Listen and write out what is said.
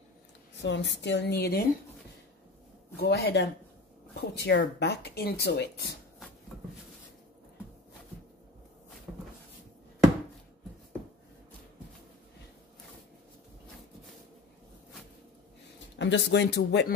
So I'm still kneading. Go ahead and put your back into it. I'm just going to wet my